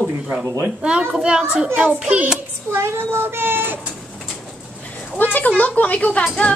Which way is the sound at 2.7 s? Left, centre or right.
Right.